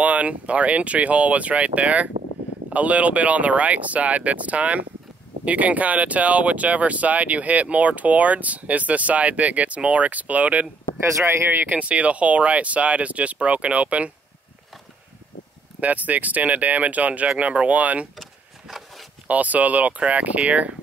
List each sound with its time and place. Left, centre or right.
0.0 s speech: right
11.2 s speech: right
11.7 s speech: right
15.8 s speech: right
18.1 s a sound: centre
19.2 s speech: right